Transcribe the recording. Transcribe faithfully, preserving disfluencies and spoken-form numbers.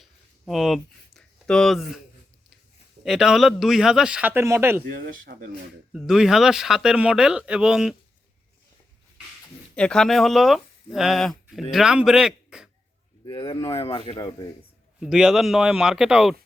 ও, তো এটা হলো দুই হাজার সাতের মডেল। দুই হাজার সাতের মডেল। দুই হাজার সাতের মডেল এবং এখানে হলো ড্রাম ব্রেক। দুই হাজার নয় মার্কেট আউট হয়ে গেছে। দুই হাজার নয় মার্কেট আউট।